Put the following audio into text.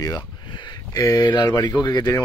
El albaricoque que tenemos.